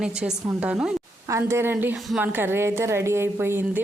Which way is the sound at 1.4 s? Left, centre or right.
Right.